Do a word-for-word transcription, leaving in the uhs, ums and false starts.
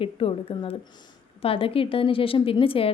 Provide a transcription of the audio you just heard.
ഇട്ട് കൊടുക്കുന്നത്. അപ്പോൾ അതൊക്കെ ഇട്ടതിന് ശേഷം പിന്നെ ചേ.